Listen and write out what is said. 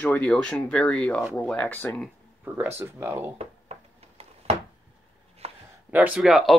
Enjoy the Ocean, very relaxing progressive metal. Next we got